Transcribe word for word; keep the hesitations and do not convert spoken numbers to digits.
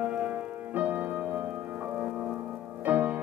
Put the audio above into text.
(no speech)